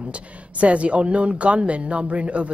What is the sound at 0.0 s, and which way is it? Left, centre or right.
Speech, right.